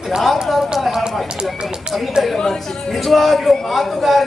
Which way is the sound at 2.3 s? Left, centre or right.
Centre.